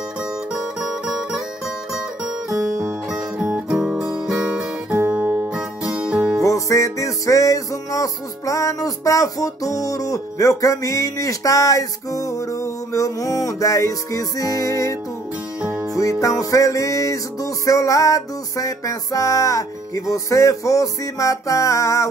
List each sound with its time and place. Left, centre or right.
0.5 s music: centre
2.5 s music: right
3.1 s music: centre
3.7 s guitar: centre
5.1 s music: right
6.4 s music: left